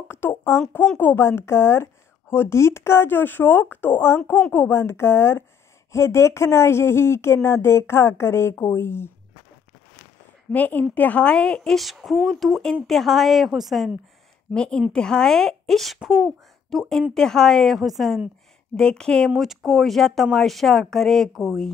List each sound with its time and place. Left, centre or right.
0.1 s speech: left
10.5 s a woman's voice: left; by 13.9 s centre
14.5 s speech: centre